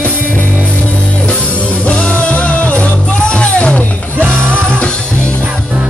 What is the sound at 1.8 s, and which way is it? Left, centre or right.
Music, left.